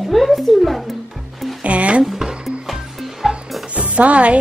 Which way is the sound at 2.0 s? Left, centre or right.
Centre.